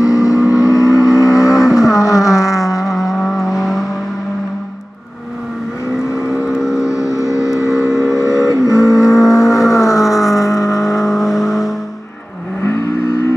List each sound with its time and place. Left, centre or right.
0.0 s vehicle: left
1.5 s vehicle: centre
1.9 s a sound: left
2.8 s vehicle: centre
6.5 s vehicle: centre
6.8 s vehicle: left
7.7 s vehicle: centre
8.2 s vehicle: left
10.0 s vehicle: centre
10.3 s vehicle: left
11.0 s vehicle: centre
12.6 s vehicle: left